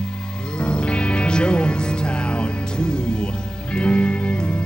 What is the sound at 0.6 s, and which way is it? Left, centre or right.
Music, left.